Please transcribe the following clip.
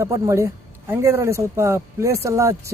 Support ಮಾಡಿ. ಹಂಗೆ ಇದರಲ್ಲಿ ಸ್ವಲ್ಪ ಪ್ಲೇಸ್ ಎಲ್ಲ.